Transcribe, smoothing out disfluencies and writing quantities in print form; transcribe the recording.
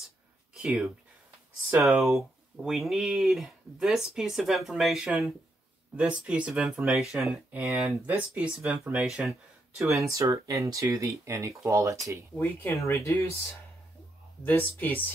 cubed. So we need this piece of information, this piece of information, and this piece of information to insert into the inequality. We can reduce this piece.